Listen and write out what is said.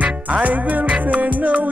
I will fear no.